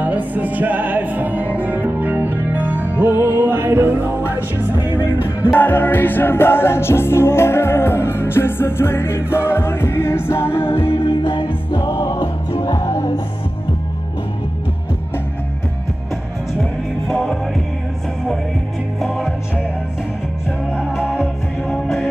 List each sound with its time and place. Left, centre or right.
0.0 s music: right
5.5 s music: left
11.2 s music: left
11.9 s music: left
17.1 s music: centre
20.7 s music: centre